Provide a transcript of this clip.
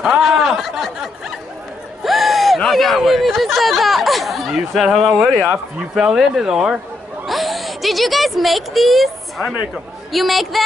Ah! Not that way. You just said that. You said hello, Woody. You fell into the door. Did you guys make these? I make them. You make them?